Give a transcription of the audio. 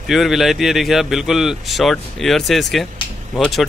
Pure विलायती है। देखिए आप, बिल्कुल शॉर्ट ईयर्स है इसके, बहुत छोटे।